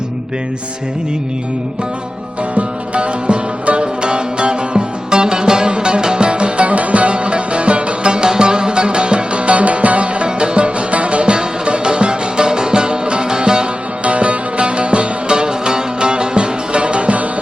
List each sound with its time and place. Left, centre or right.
2.6 s music: right
6.7 s music: right
10.2 s music: right
14.0 s music: right